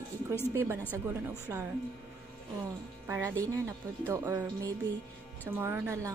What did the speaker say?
I-crispy ba na sa gulon og flour. Oh, para dinner na pud to or maybe tomorrow na lang.